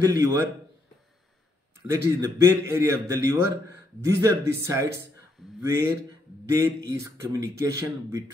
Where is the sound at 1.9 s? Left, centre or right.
Centre.